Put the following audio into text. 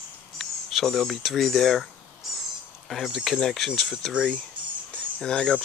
So there'll be 3 there. I have the connections for 3. And I got